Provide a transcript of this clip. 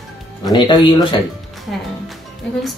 মানে এটাও ইয়েলো শাড়ি। হ্যাঁ, এখন।